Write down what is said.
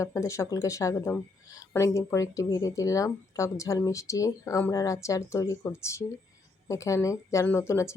আপনাদের সকলকে স্বাগতম। অনেকদিন পর একটি ভিডিও দিলাম। টক ঝাল মিষ্টি আমড়ার আচার তৈরি করছি। এখানে যারা নতুন আছেন।